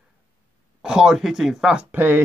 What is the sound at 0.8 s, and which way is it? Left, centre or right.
A man's voice, centre.